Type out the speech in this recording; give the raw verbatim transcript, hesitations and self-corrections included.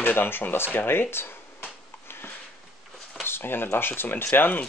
Wir dann schon das Gerät. So, hier eine Lasche zum Entfernen.